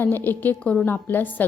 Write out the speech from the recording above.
एक एक करून आपल्या.